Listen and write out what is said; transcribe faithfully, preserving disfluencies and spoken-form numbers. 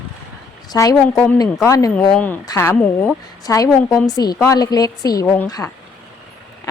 ใช้วงกลมหนึ่งก้อนหนึ่งวง ขาหมูใช้วงกลมสี่ก้อนเล็กๆสี่วงค่ะ